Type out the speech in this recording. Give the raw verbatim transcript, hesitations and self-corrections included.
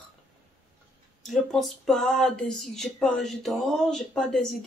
Je pense pas des, j'ai pas, je dors, j'ai pas des idées.